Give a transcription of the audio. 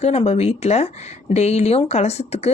நம்ம வீட்டில் டெய்லியும் கலசத்துக்கு.